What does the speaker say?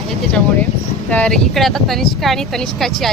आहे त्याच्यामुळे. तर इकडे आता तनिष्का आणि तनिष्काची आई.